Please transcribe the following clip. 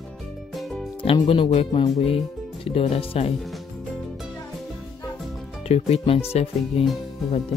I'm going to work my way to the other side to repeat myself again over there.